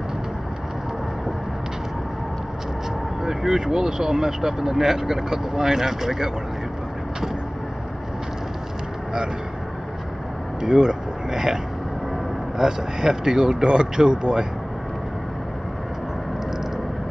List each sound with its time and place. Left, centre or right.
3.3 s speech: right
10.6 s a sound: right
12.5 s speech: centre